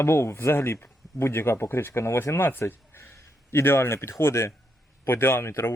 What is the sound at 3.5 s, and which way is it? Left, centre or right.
Speech, left.